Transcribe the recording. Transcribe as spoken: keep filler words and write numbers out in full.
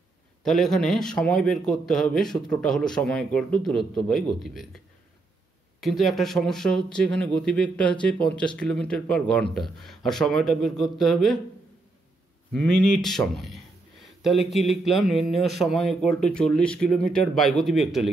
তাহলে এখানে সময় বের করতে হবে, সূত্রটা হলো সময় ইকুয়াল টু দূরত্ব বাই গতিবেগ। কিন্তু একটা সমস্যা হচ্ছে, এখানে গতিবেগটা হচ্ছে পঞ্চাশ কিলোমিটার পার ঘন্টা, আর সময়টা বের করতে হবে মিনিট সময়ে। তাহলে কি লিখলাম? নির্ণয় সময় ইকুয়াল টু চল্লিশ কিলোমিটার বাই গতিবেগটা।